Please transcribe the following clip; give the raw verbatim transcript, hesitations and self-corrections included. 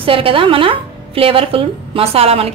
చూసారు కదా, మన ఫ్లేవర్ఫుల్ మసాలా మనకి.